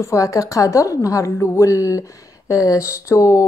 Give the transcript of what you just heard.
شوفوا هكا قادر النهار الأول شفتو.